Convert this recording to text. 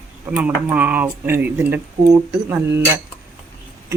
അപ്പം നമ്മുടെ മാവ് ഇതിന്റെ കൂട്ട് നല്ല.